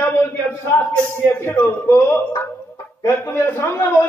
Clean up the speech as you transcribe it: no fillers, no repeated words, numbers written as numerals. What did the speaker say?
बोलती अब सास कहती है फिर उसको, तू मेरे सामने बोल।